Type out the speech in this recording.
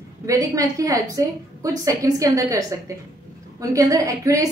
वैदिक मैथ की हेल्प से कुछ सेकंड्स के अंदर कर सकते हैं। उनके अंदर एक्यूरेसी।